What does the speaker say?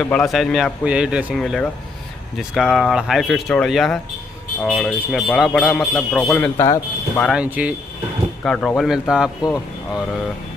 बड़ा साइज़ में आपको यही ड्रेसिंग मिलेगा जिसका 2.5 फीट चौड़ैया है और इसमें बड़ा बड़ा मतलब ड्रॉबल मिलता है, 12 इंची का ड्रॉबल मिलता है आपको। और।